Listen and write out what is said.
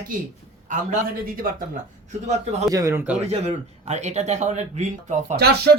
কি আমরা এখানে দিতে পারতাম না, শুধুমাত্র ভালো মেরুন কালার। কলিজা মেরুন। আর এটা দেখা হলো গ্রিন অফার। 400।